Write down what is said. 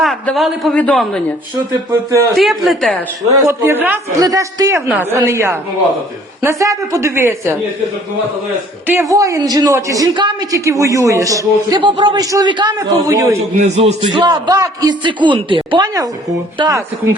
Так, давали повідомлення. Що ти плетеш? Ти плетеш. Леська, От якраз Леська. плетеш ти в нас, а не я. Дурнувата ти. На себе подивися. Ні, ти дурнувата Леська. Ти воїн жіночий, з жінками тільки воюєш. Ти попробуй з чоловіками повоюй. Садочок внизу стояв. Слабак із секунди. Поняв? Секунд. Так. Секунд.